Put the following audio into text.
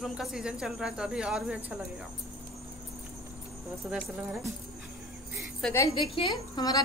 Mushroom का season चल रहा है तो अभी और भी अच्छा लगेगा। तो उधर से लो। तो गाइस देखिए हमारा।